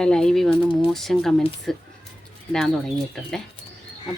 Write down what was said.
ലൈവിൽ വന്ന് മോശം കമൻസ് ഇടാൻ തുടങ്ങിയിട്ടുണ്ട്.